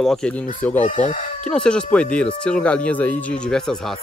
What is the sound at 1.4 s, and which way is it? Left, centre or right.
Speech, centre.